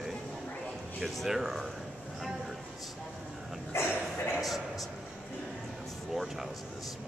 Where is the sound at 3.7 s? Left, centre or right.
Left.